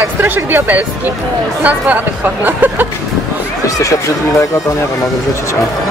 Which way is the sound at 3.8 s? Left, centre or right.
Left.